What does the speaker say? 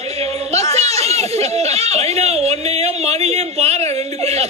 மைனா உன்னையும் மணியும் பாரு ரெண்டு பேரும்.